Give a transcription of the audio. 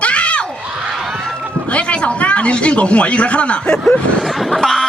เฮ้ย ใคร29 อันนี้ยิ่งกว่าหวยอีกแล้วขนาดน่ะ ปา